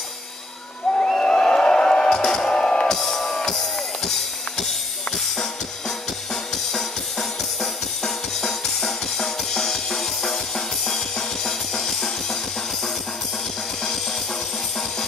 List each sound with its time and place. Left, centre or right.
0.9 s music: centre
2.9 s music: centre
5.1 s drum kit: centre